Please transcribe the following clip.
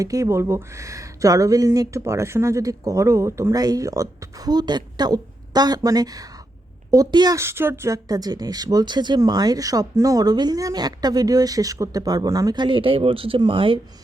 সবাইকেই বলবো যে অরোভিল নিয়ে একটু পড়াশোনা যদি করো তোমরা, এই অদ্ভুত একটা মানে অতি আশ্চর্য একটা জিনিস। বলছে যে মায়ের স্বপ্ন অরোভিল নিয়ে আমি একটা ভিডিও শেষ করতে পারবো না, আমি খালি এটাই বলছি যে মায়ের